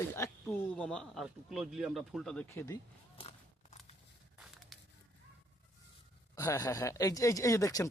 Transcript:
একটু মামা আর একটু ক্লোজলি আমরা ফুলটা দেখিয়ে দিই। হ্যাঁ হ্যাঁ হ্যাঁ, এই যে দেখছেন।